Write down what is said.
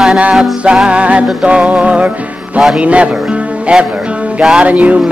Outside the door, but he never, ever got a new.